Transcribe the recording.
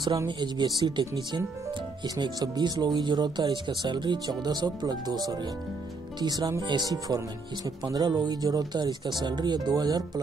दूसरा में HVAC technician, इसमें 120 लोगों की जरूरत है और इसका सैलरी 1400 प्लस 200 रियाल। तीसरा में AC foreman, इसमें 15 लोगों की जरूरत है और इसका सैलरी है 2000 प्लस।